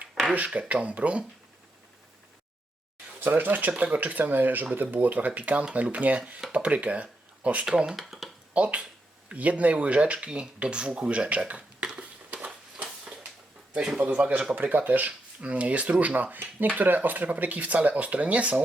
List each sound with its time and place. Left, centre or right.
0.1 s a sound: centre
0.3 s speech: right
3.2 s speech: right
7.6 s speech: centre
7.9 s speech: centre
8.5 s speech: right
11.4 s a sound: right
12.5 s a sound: centre
13.7 s speech: right